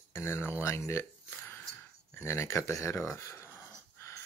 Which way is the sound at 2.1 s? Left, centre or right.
Left.